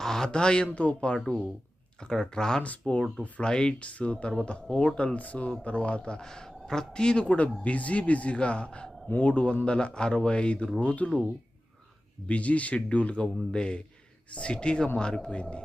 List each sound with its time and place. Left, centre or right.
0.0 s a sound: centre
0.3 s speech: centre
2.6 s speech: left
12.3 s speech: left